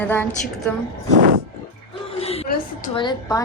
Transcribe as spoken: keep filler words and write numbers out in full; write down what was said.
Neden çıktım? Burası tuvalet, banyo.